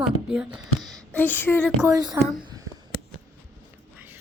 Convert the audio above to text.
Atlıyor. Ben şöyle koysam.